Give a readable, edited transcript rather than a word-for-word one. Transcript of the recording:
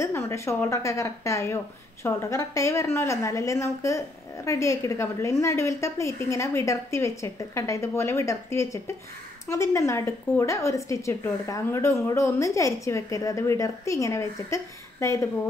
നമ്മുടെ ഷോൾഡറൊക്കെ കറക്റ്റായോ, ഷോൾഡർ കറക്റ്റായി വരണമല്ലോ, എന്നാലല്ലേ നമുക്ക് റെഡിയാക്കി എടുക്കാൻ പറ്റുള്ളൂ. ഇനി നടുവിലത്തെ പ്ലേറ്റ് ഇങ്ങനെ വിടർത്തി വെച്ചിട്ട് കണ്ട ഇതുപോലെ വിടർത്തി വെച്ചിട്ട് അതിന്റെ നടുക്കൂടെ ഒരു സ്റ്റിച്ച് ഇട്ട് കൊടുക്കുക. അങ്ങോട്ടും ഇങ്ങോട്ടും ഒന്നും ചരിച്ച് വെക്കരുത്. അത് വിടർത്തി ഇങ്ങനെ വെച്ചിട്ട് ഇതുപോലെ.